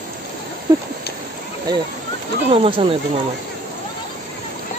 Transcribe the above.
Ayo, itu mama sana, itu mama.